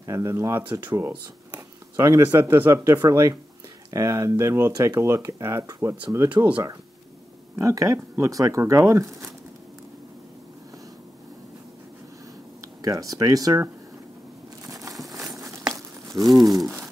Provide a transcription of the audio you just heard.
And then lots of tools. So I'm going to set this up differently, and then we'll take a look at what some of the tools are. Okay, looks like we're going. Got a spacer. Ooh.